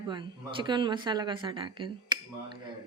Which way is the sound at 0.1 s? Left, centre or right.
Centre.